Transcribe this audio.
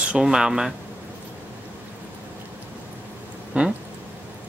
梳毛吗？嗯？